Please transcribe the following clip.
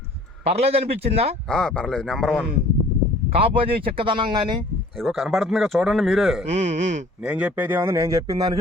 పర్లేదు అనిపించిందా? పర్లేదు, నెంబర్ 1. కాకపోతే చిక్కదనం కానీ ఇగో కనపడుతుంది కదా, చూడండి మీరే. నేను చెప్పేది ఏముంది, నేను చెప్పిన దానికి.